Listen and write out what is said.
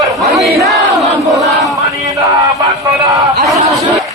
মানি না, মানব না। মানি না, মানব না।